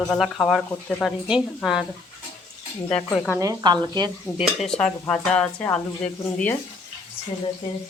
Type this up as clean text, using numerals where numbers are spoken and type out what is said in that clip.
সকালবেলা খাবার করতে পারিনি। আর দেখো এখানে কালকের বেতে শাক ভাজা আছে আলু বেগুন দিয়ে, ছেলেকে।